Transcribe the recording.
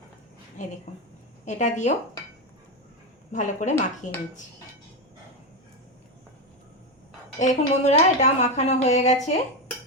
এই দেখুন, এটা দিয়েও ভালো করে মাখিয়ে নিচ্ছি। এই দেখুন বন্ধুরা, এটা মাখানো হয়ে গেছে।